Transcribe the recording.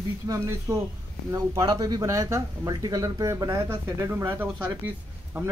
बीच में हमने इसको उपाड़ा पे भी बनाया था, मल्टी कलर पे बनाया था, शेडेड में बनाया था, वो सारे पीस हमने।